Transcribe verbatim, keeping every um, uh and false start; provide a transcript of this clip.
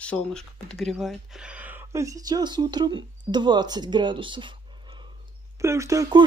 Солнышко подогревает. А сейчас утром двадцать градусов. Потому что окошко.